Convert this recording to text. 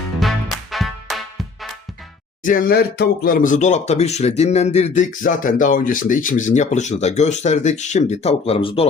İzleyenler, tavuklarımızı dolapta bir süre dinlendirdik. Zaten daha öncesinde içimizin yapılışını da gösterdik. Şimdi tavuklarımızı dolapta